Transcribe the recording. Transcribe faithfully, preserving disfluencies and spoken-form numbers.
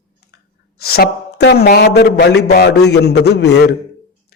சப்த மாதர் வழிபாடு என்பது வேறு.